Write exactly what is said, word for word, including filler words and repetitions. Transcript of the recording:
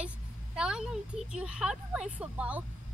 Now I'm going to teach you how to play football.